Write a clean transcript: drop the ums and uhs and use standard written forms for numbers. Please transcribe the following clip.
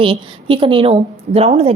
ఇక నేను గ్రౌండ్ దగ్గర.